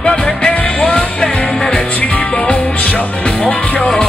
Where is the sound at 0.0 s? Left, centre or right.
Left.